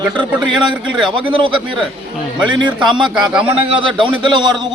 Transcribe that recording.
ಗಟ್ರ ಪಟ್ರಿ ಏನಾಗಿರ್ಕಿಲ್ರಿ, ಅವಾಗಿಂದ ಹೋಗತ್ ನೀರು. ಮಳಿ ನೀರು ಕಾಮನ್ ಅದ ಡೌನ್ ಇದ್ದಲ್ಲ ಹರಿದು.